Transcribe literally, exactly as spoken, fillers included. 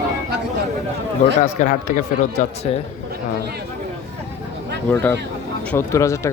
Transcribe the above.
গরুটা আজকের হাট থেকে ফেরত যাচ্ছে। হ্যাঁ, গরুটা সত্তর হাজার টাকা।